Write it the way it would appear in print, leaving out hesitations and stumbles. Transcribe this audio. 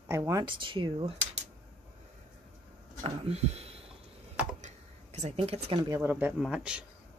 I want to, because I think it's going to be a little bit much.